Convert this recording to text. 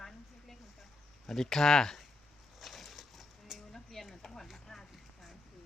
านเล็กๆเหมือนกัน สวัสดีค่ะ นักเรียนน่ะต้องสวัสดีค่ะสามสี่